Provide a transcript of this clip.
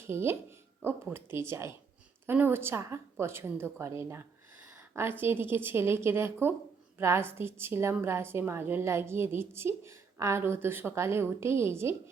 খেয়ে ও পড়তে যায়, কেন ও চা পছন্দ করে না। আর এদিকে ছেলেকে দেখো ব্রাশ দিচ্ছিলাম, ব্রাশে মাজন লাগিয়ে দিচ্ছি। আর ও তো সকালে উঠেই এই যে।